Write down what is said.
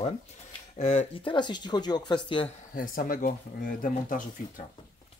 I teraz jeśli chodzi o kwestię samego demontażu filtra.